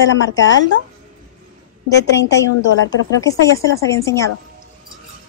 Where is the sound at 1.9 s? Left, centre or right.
Left.